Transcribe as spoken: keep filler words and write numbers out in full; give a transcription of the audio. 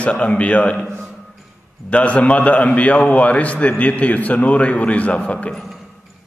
انبیاء، دا زما د انبیاء وارث دی، دې ته یو څه نوره یې ور اضافه کړئ.